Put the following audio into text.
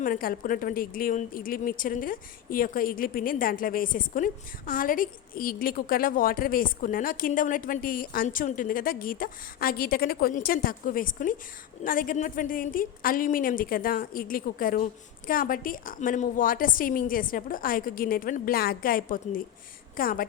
మనం కలుపుకున్నటువంటి ఇడ్లీ మిక్చర్ ఉంది కదా, ఈ యొక్క ఇడ్లీ పిండిని దాంట్లో వేసేసుకుని ఆల్రెడీ ఇడ్లీ కుక్కర్లో వాటర్ వేసుకున్నాను. ఆ కింద ఉన్నటువంటి అంచు ఉంటుంది కదా గీత, ఆ గీత కన్నా కొంచెం తక్కువ వేసుకుని, నా దగ్గర ఉన్నటువంటి ఏంటి అల్యూమినియంది కదా ఇడ్లీ కుక్కరు, కాబట్టి మనము వాటర్ స్టీమింగ్ చేసినప్పుడు ఆ యొక్క గిన్నె బ్లాక్గా అయిపోతుంది. కాబట్టి.